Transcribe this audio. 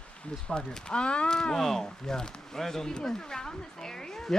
In this spot here. Ah. Wow. Yeah. Right on. Look around this area?